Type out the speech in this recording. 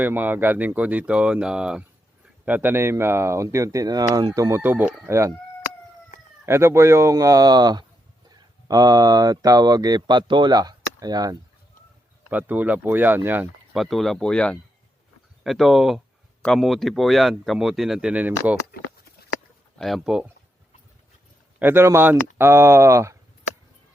Yung mga garden ko dito na tatanim, unti-unti na tumutubo. Ayan. Ito po yung tawag eh, patola. Ayan. Patula po yan. Yan. Patula po yan. Ito, kamuti po yan. Kamuti na tinanim ko. Ayan po. Ito naman,